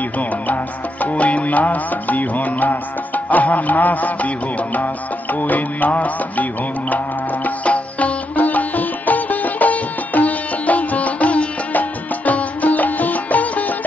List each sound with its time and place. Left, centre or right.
1.0 s music: left
5.3 s music: left
7.4 s sitar: left
12.3 s music: left